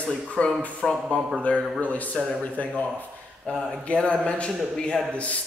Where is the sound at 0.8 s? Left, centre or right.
Centre.